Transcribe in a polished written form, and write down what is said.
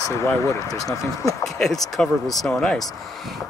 Why would it? There's nothing to look at. It's covered with snow and ice.